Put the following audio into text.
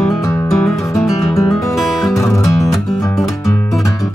(no speech)